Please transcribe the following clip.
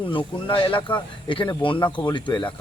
নকুন্ডা এলাকা এখানে বন্যা কবলিত এলাকা।